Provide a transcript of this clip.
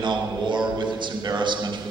War with its embarrassment for